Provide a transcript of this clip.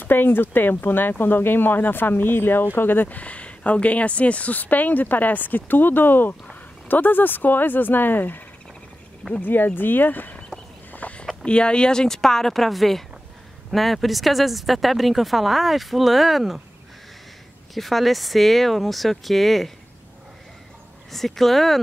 Suspende o tempo, né? Quando alguém morre na família ou alguém assim, suspende, parece que tudo, todas as coisas, né, do dia a dia. E aí a gente para pra ver, né? Por isso que às vezes até brincam e falam, ai, fulano que faleceu, não sei o quê, ciclano.